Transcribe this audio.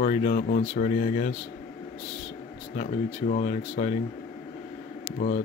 Already done it once already, I guess. It's not really too all that exciting, but.